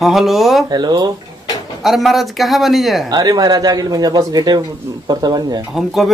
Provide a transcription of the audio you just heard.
हाँ hello. Hello. अरे महाराज कहाँ बनी जा? अरे महाराज आ गेल भैया, बस गेटे पर त बनी जा। हम कबे।